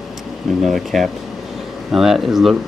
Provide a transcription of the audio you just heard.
Another cap. Now that is